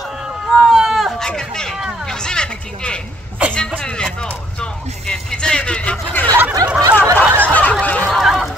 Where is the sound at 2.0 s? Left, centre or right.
Centre.